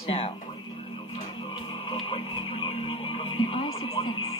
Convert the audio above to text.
No. And our success.